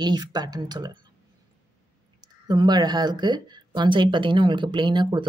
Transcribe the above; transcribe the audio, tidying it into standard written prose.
Leaf pattern சொல்ல ரொம்ப அழகாக இருக்குது. ஒன் சைட் பார்த்தீங்கன்னா உங்களுக்கு பிளெயினாக கொடுத்து.